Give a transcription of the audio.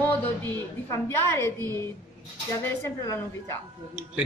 Modo di cambiare, di avere sempre la novità.